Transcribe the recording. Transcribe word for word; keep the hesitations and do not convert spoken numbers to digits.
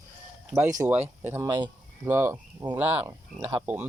ใบสวยแต่ทำไมรอลงล่างนะครับผม